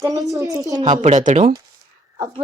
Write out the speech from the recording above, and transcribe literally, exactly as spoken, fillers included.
అప్పుడతడు.